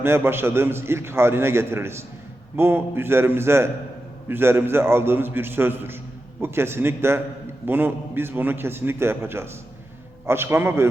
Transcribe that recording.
Başladığımız ilk haline getiririz. Bu üzerimize aldığımız bir sözdür. Biz bunu kesinlikle yapacağız. Açıklama bölümü.